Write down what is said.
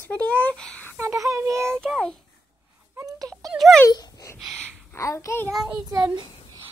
Video, and I hope you enjoy. And enjoy! Okay guys,